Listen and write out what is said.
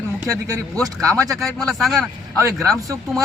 मुख्याधिकारी पोस्ट कामाच्या काय आहेत मला सांगा ना. अहो, एक ग्रामसेवक तुम्हाला.